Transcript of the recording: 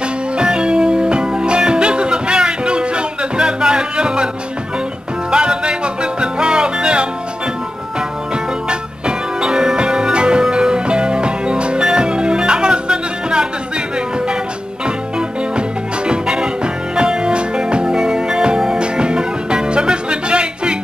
This is a very new tune that's done by a gentleman by the name of Mr. Carl Sims. I'm going to send this one out this evening to Mr. J.T.